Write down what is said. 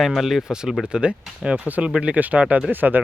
ಟೈಮಲ್ಲಿ ಫಸಲು ಬಿಡ್ತದೆ. ಫಸಲು ಬಿಡಲಿಕ್ಕೆ ಸ್ಟಾರ್ಟ್ ಆದರೆ ಸಾಧಾರಣ.